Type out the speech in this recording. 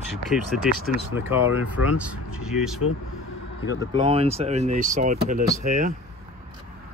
Which keeps the distance from the car in front, which is useful. You've got the blinds that are in these side pillars here.